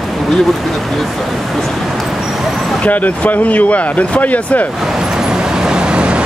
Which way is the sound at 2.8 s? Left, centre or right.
Left.